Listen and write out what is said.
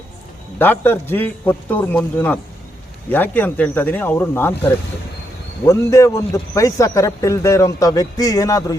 Doctor G Kothur Manjunath ಯಾಕೆ ಅಂತ ಹೇಳ್ತಾ ಇದ್ದೀನಿ, ಅವರು ನಾನ್ ಕರಪ್ಟ್. ಒಂದೇ ಒಂದು ಪೈಸಾ ಕರಪ್ಟ್ ಇಲ್ಲದೆ ಇರೋಂಥ ವ್ಯಕ್ತಿ ಏನಾದರೂ.